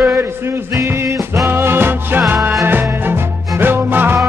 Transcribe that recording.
Pretty Susie Sunshine, fill my heart.